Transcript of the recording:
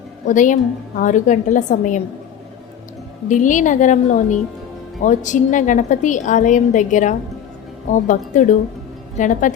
ఉదయం 6 గంటల సమయం. ఢిల్లీ నగరంలోని ఓ చిన్న గణపతి ఆలయం దగ్గర ఓ భక్తుడు గణపతి.